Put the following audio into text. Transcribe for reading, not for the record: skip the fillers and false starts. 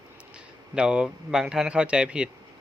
เดี๋ยวบางท่านเข้าใจผิด